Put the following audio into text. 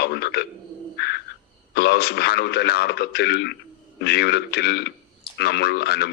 ആവുന്നത്. അള്ളാഹു സുബ്ഹാനഹു വ തആല അർത്ഥത്തിൽ ജീവിതത്തിൽ നമ്മൾ.